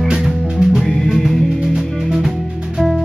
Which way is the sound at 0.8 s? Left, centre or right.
Centre.